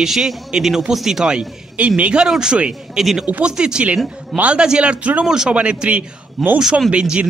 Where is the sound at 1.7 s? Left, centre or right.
Right.